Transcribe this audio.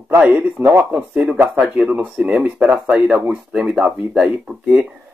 Para eles, não aconselho gastar dinheiro no cinema, espera sair algum stream da vida aí, porque